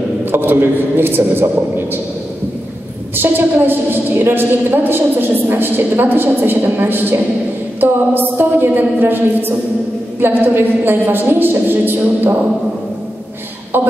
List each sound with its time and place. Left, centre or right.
0.2 s a woman's voice: right
3.2 s a woman's voice: right